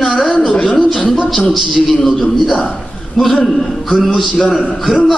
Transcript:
우리나라의 노조는 전부 정치적인 노조입니다. 무슨 근무 시간을 그런 거.